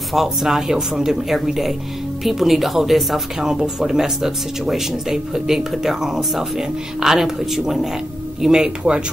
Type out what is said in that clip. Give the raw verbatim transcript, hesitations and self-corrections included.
Faults, and I heal from them every day. People need to hold themselves accountable for the messed up situations they put they put their own self in. I didn't put you in that. You made poor